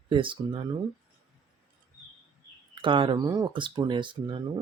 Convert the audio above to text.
వేసుకున్నాను. కారము 1 స్పూన్ వేసుకున్నాను.